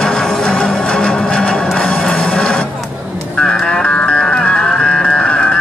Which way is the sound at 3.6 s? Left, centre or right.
Centre.